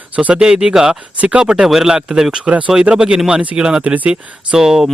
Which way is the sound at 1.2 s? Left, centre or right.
Centre.